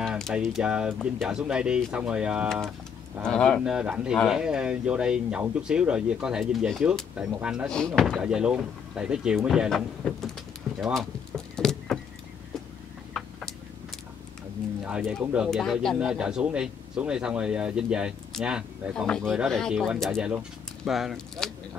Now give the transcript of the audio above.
Tại vì chờ Vinh chợ xuống đây đi, xong rồi Vinh rảnh thì ghé vô đây nhậu chút xíu rồi có thể Vinh về trước. Tại một anh đó xíu nữa một chợ về luôn, tại tới chiều mới về lận, hiểu không? Vậy cũng được, vậy thôi Vinh chợ xuống đi, xong rồi Vinh về nha. Rồi còn một người đó để chiều anh chợ về luôn. Ba.